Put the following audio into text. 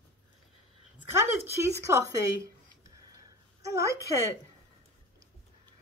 It's kind of cheeseclothy. I like it.